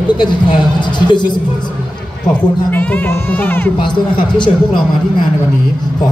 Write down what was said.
끝까지 다 같이 즐겨주셨으면 좋겠습니다. ขอบคุณทางน้องโทป๊อปและทางน้องทูปัสด้วยนะครับที่เชิญพวกเรามาที่งานในวันนี้ขอ